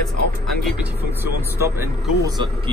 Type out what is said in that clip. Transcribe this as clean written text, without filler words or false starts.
Jetzt auch angeblich die Funktion Stop and Go.